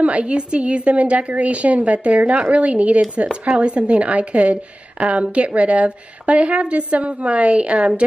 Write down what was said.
I used to use them in decoration, but they're not really needed, so it's probably something I could get rid of. But I have just some of my